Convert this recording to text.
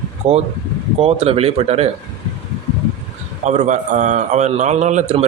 கோவத்தில் வெளியே போயிட்டார். அவன் 4 நாளில் திரும்ப.